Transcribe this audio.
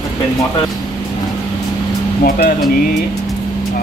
เป็นมอเตอร์ มอเตอร์ตัวนี้